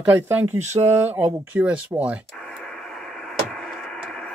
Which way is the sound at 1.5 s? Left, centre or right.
Right.